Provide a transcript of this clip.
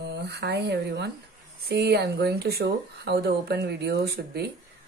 Hi everyone. See, I'm going to show how the open video should be.